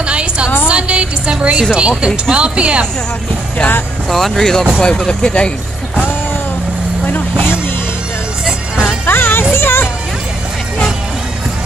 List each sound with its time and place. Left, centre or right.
0.0 s music: right
0.7 s speech: right
4.1 s speech: centre
8.5 s music: centre
9.0 s music: left